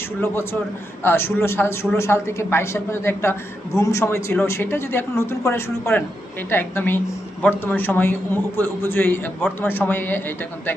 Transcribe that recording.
16 বছর, 16 সাল থেকে 22 সাল পর্যন্ত একটা বুম সময় ছিল, সেটা যদি এখন নতুন করে শুরু করেন, এটা একদমই বর্তমান সময় উপযোগী, বর্তমান সময়ে এটা কিন্তু।